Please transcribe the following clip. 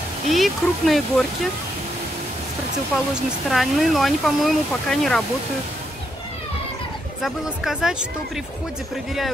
И крупные горки с противоположной стороны, но они, по-моему, пока не работают. Забыла сказать, что при входе проверяют.